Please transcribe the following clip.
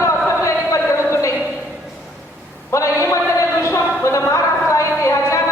Assembly ఎన్నికలు జరుగుతున్నాయి. మన ఈ మధ్యనే చూసాం, మన మహారాష్ట్ర అయింది, హర్యానా.